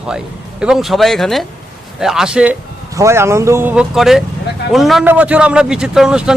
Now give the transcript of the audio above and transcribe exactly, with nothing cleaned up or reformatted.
হয় এবং সবাই এখানে আসে, সবাই আনন্দ উপভোগ করে। অন্যান্য বছর আমরা বিচিত্র অনুষ্ঠান।